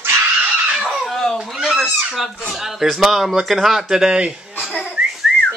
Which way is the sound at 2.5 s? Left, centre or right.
Centre.